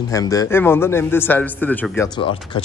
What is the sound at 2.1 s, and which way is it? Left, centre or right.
Speech, centre.